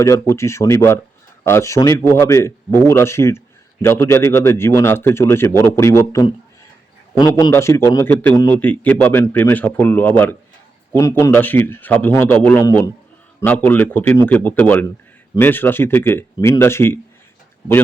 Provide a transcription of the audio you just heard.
2025 শনিবার। আজ শনির প্রভাবে বহু রাশির জাতজাতিকাদের জীবনে আসতে চলেছে বড় পরিবর্তন। কোন কোন রাশির কর্মক্ষেত্রে উন্নতি, কে পাবেন প্রেমে সাফল্য, আবার কোন কোন রাশির সাবধানতা অবলম্বন না করলে ক্ষতির মুখে পড়তে পারেন। মেষ রাশি থেকে মীন রাশি।